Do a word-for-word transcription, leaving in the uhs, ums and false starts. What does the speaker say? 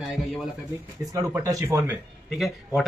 आएगा ये वाला फैब्रिक। इसका दुपट्टा शिफॉन में, ठीक है, कॉटन।